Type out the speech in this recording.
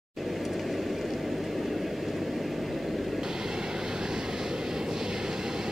(no speech)